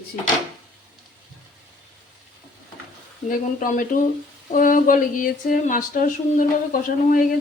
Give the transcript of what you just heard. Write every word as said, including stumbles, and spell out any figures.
দেখুন, টমেটো গলে গিয়েছে, মাছটাও সুন্দরভাবে কষানো হয়ে গেছে।